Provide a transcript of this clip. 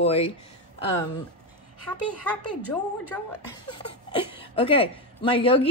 Happy, happy, joy, joy. Okay, my Yogi.